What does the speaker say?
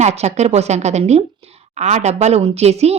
ఆ చక్కెర పోసాం కదండి, ఆ డబ్బాలో ఉంచేసి.